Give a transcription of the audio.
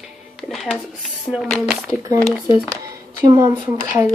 And it has a snowman sticker and it says, "To Mom from Kylie."